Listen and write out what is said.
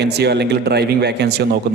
വേക്കൻസിയോ അല്ലെങ്കിൽ ഡ്രൈവിംഗ് വേക്കൻസിയോ നോക്കുന്ന.